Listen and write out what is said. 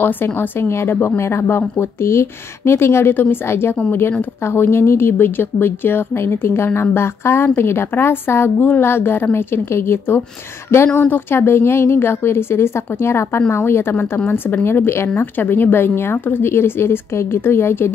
Oseng-oseng ya, ada bawang merah, bawang putih. Ini tinggal ditumis aja. Kemudian untuk tahunya nih dibejek-bejek. Nah, ini tinggal nambahkan penyedap rasa, gula, garam, mecin kayak gitu. Dan untuk cabenya ini gak aku iris-iris, takutnya Rapan mau ya teman-teman. Sebenarnya lebih enak cabenya banyak terus diiris-iris kayak gitu ya. Jadi